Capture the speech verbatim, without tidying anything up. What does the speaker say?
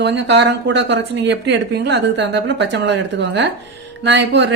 கொஞ்சம் காரம் கூட குறைச்சி நீங்கள் எப்படி எடுப்பீங்களோ அதுக்கு தகுந்தாப்புல பச்சை மிளகா எடுத்துக்கோங்க. நான் இப்போ ஒரு